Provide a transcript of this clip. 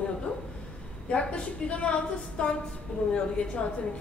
Bulunuyordu. Yaklaşık 116 stand bulunuyordu geçen seneki.